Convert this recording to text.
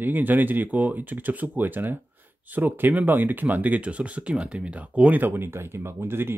이게 전해질이 있고 이쪽에 접속구가 있잖아요. 서로 계면방 일으키면 안 되겠죠. 서로 섞이면 안 됩니다. 고온이다 보니까 이게 막 원자들이